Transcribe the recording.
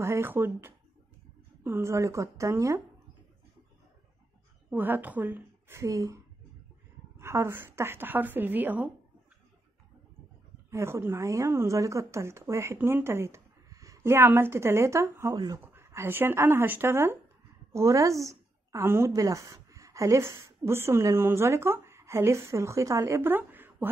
وهاخد منزلقة التانية وهدخل في حرف تحت حرف الفي اهو، هاخد معايا المنزلقة التالتة، 1 2 3. ليه عملت 3؟ هقول لكم، علشان أنا هشتغل غرز عمود بلف. هلف، بصوا من المنزلقة هلف الخيط على الإبرة.